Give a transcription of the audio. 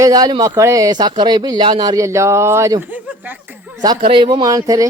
ഏതായാലും മക്കളെ സബ്സ്ക്രൈബ് ഇല്ലാന്നറിയ എല്ലാരും. സബ്സ്ക്രൈബ് മാണത്തരെ.